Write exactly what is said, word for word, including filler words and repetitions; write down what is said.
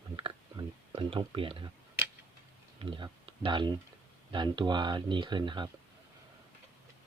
มันมันมันต้องเปลี่ยนนะครับ นี่ครับ ดัน ดันตัวนี้ขึ้นนะครับ